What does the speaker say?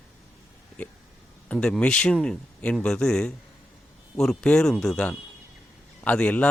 அந்த மெஷின் என்பது ஒரு பேருந்து தான். அது எல்லா.